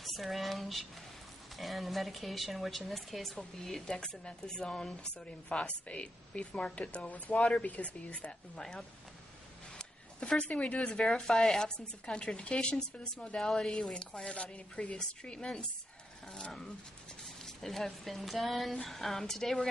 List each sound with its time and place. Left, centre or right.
0.0 s a woman's voice: centre
9.8 s a sound: centre
10.5 s a woman's voice: left; by 19.7 s centre